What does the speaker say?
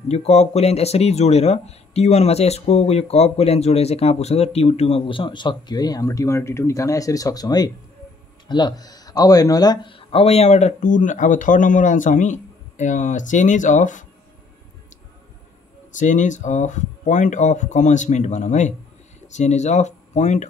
यो कर्भको length यसरी जोडेर T वानमा चाहिँ यसको यो कर्भको लेन्थ जोडेर चाहिँ कहाँ पुग्छौँ त? टी टूमा पुग्छौँ। सक्यो है। हाम्रो T one raw T to निकाल्न यसरी सक्छौँ है। ल, अब हेर्नु होला, अब यहाँबाट टू, अब थर्ड नम्बरमा जान्छौँ हामी। Chainage of point of commencement भनौँ है। Chainage of point.